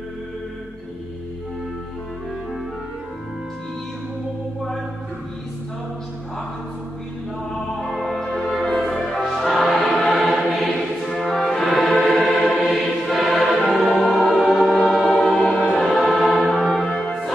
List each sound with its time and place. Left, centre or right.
7.8 s music: centre
10.1 s choir: centre
11.3 s music: centre
15.2 s music: centre
15.7 s choir: centre
16.1 s music: centre